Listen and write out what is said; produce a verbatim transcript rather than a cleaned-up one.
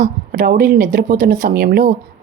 రౌడీలు నిద్రపోతున్న సమయంలో.